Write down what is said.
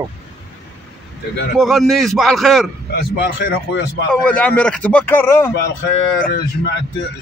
مغني صباح الخير. صباح الخير أخويا، صباح الخير. أول عمي راك تبكر. صباح الخير جماعة.